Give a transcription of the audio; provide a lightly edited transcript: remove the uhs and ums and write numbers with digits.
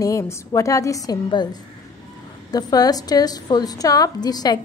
Names. What are the symbols? The first is full stop, the second